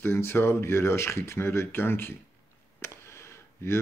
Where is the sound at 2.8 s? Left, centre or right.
Left.